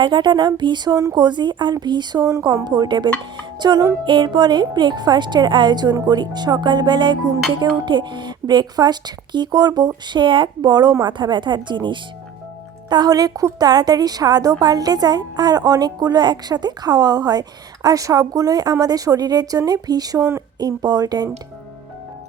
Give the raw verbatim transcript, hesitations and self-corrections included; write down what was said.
জায়গাটা না ভীষণ কোজি আর ভীষণ কমফোর্টেবল। চলুন এরপরে ব্রেকফাস্টের আয়োজন করি। সকালবেলায় ঘুম থেকে উঠে ব্রেকফাস্ট কী করব সে এক বড় মাথা ব্যথার জিনিস। তাহলে খুব তাড়াতাড়ি স্বাদও পাল্টে যায় আর অনেকগুলো একসাথে খাওয়াও হয়, আর সবগুলোই আমাদের শরীরের জন্যে ভীষণ ইম্পর্ট্যান্ট।